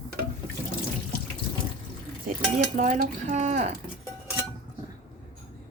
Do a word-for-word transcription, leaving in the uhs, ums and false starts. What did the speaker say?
เสร็จเรียบร้อยแล้วค่ะ